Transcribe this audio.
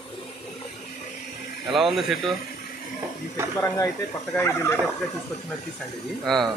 ఎలా ఉంది సెట్? ఈ సెట్ పరంగా అయితే కొత్తగా ఇది లేటెస్ట్గా తీసుకొచ్చిన పీస్ అండి ఇది.